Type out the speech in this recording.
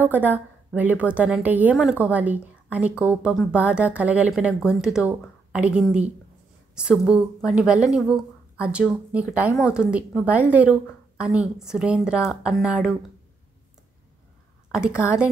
కదా, వెళ్ళిపోతానంటే ఏమనుకోవాలి అని కోపం బాధ కలగలిపిన గొంతుతో అడిగింది. సుబ్బు, వాణ్ణి వెళ్ళనివ్వు, అజ్జు నీకు టైం అవుతుంది, నువ్వు బయలుదేరు అని సురేంద్ర అన్నాడు. అది కాదండి.